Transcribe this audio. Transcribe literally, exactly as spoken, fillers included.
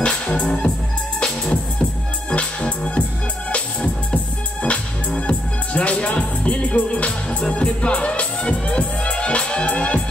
Jaya Lil Gorilla se prépare.